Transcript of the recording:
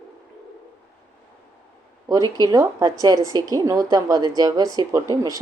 1 kilo பச்சை அரிசிக்கு 150 ஜவ்வரிசி போட்டு.